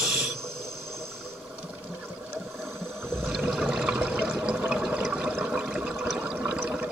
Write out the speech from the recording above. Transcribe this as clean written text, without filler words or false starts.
(no speech)